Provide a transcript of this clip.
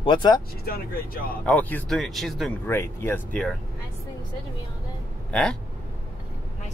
What's that? She's done a great job. Oh, she's doing great. Yes, dear. Nice thing you said to me all day. Eh?